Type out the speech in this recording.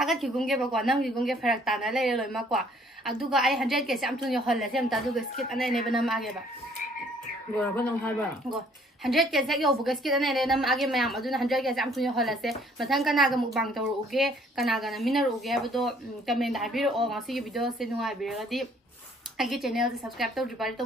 ꯊꯥꯒꯠꯈꯤꯒꯨꯝꯒꯦꯕꯀꯣ, ꯅꯝꯈꯤꯒꯨꯝꯒꯦ, ꯐꯔꯛ ꯇꯥꯅ ꯂꯩꯔꯦ ꯂꯣꯏꯅꯃꯛꯀꯣ꯫ ꯑꯗꯨꯒ ꯑꯩ 100Kꯁꯦ ꯌꯥꯝ ꯊꯨꯅ ꯌꯧꯍꯜꯂꯁꯦ ꯑꯝꯇ, ꯑꯗꯨꯒ ꯁ꯭ꯀꯤꯠ ꯑꯅꯩ ꯑꯅꯩꯕ ꯅꯝꯃꯛꯑꯒꯦꯕ꯫ ꯂꯣꯏꯔꯕ ꯅꯪ ꯍꯥꯏꯕ? 100K ꯍꯦꯛ ꯌꯧꯕꯒ ꯁ꯭ꯀꯤꯠ ꯑꯅꯩ ꯑꯅꯩ ꯅꯝꯃꯛꯑꯒꯦ ꯃꯌꯥꯝ꯫ ꯑꯗꯨꯅ 100Kꯁꯦ ꯌꯥꯝ ꯊꯨꯅ ꯌꯧꯍꯜꯂꯁꯦ꯫ ꯃꯊꯪ ꯀꯅꯥꯒ ꯃꯨꯛꯕꯥꯡ ꯇꯧꯔꯛꯎꯒꯦ, ꯀꯅꯥꯒ ꯅꯝꯃꯤꯟꯅꯔꯛꯎꯒꯦ ꯍꯥꯏꯕꯗꯣ ꯀꯃꯦꯟꯗ ꯍꯥꯏꯕꯤꯔꯛꯑꯣ꯫ ꯉꯁꯤꯒꯤ ꯚꯤꯗꯤꯑꯣꯁꯦ ꯅꯨꯡꯉꯥꯏꯕꯤꯔꯒꯗꯤ ꯑꯩꯒꯤ ꯆꯦꯅꯦꯜꯁꯦ ꯁꯕꯁꯀ꯭ꯔꯥꯏꯕ ꯇꯧꯗ꯭ꯔꯤꯕ꯫